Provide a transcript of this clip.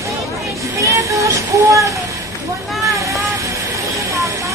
Ми прийшли до школи, вона радо.